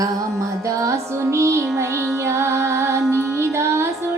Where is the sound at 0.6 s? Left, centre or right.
Right.